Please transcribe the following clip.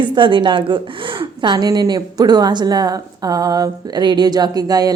అనిపిస్తుంది నాకు. కానీ నేను ఎప్పుడు అసలు రేడియో జాకీగా.